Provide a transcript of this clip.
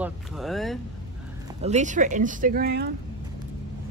Look good. At least for Instagram.